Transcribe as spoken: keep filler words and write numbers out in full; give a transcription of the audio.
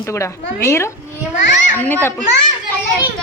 కూడా మీరు అన్ని తప్పు.